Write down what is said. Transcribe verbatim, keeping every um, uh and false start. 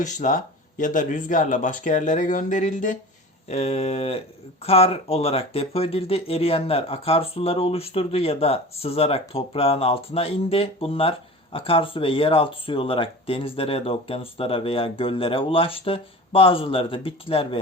Yağışla ya da rüzgarla başka yerlere gönderildi. Ee, kar olarak depo edildi. Eriyenler akarsuları oluşturdu ya da sızarak toprağın altına indi. Bunlar akarsu ve yeraltı suyu olarak denizlere ya da okyanuslara veya göllere ulaştı. Bazıları da bitkiler veya